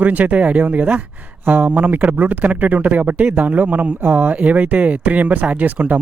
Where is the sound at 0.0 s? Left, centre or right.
Right.